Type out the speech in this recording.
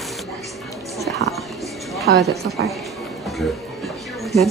Is it hot? How is it so far? Good. Good.